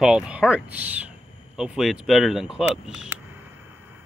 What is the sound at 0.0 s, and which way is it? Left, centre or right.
Speech, centre.